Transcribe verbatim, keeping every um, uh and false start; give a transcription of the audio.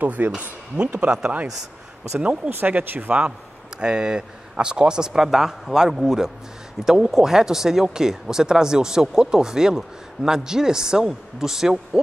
Cotovelos muito para trás, você não consegue ativar é, as costas para dar largura. Então o correto seria o quê? Você trazer o seu cotovelo na direção do seu